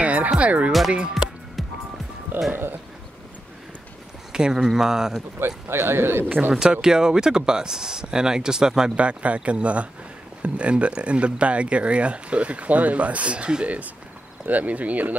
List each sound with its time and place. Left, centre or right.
0.0 s music: right
0.7 s speech: centre
1.6 s music: centre
2.3 s speech: right
4.3 s speech: centre
5.7 s a man's voice: right
6.2 s speech: right
6.6 s speech: centre; by 15.1 s right